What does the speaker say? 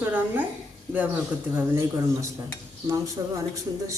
রান্নায় ব্যবহার করতে পারবেন এই গরম মশলা। মাংস হবে অনেক সুন্দর।